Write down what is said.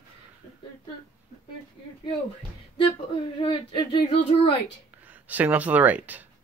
Go. Signal to right. Signal to the right.